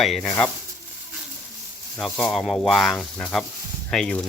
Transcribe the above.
นะครับ เราก็เอามาวางนะครับ ให้อยู่